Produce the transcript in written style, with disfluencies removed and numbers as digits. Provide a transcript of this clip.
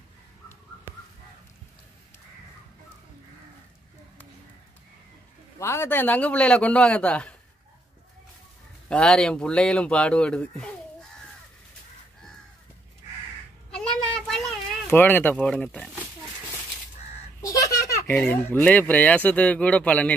வாங்கத்தா, என் தங்க பிள்ளைகளை கொண்டு வாங்கத்தா. யார் என் பிள்ளைகளும் பாடுபடுது. போடுங்கத்தா போடுங்கத்தா. சரி, என் பிள்ளைய பிரயாசத்துக்கு கூட பலன்.